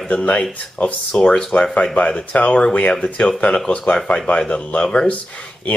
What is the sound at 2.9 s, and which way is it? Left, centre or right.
Speech, centre.